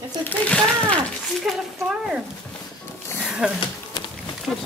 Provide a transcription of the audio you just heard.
It's a big box. You got a farm.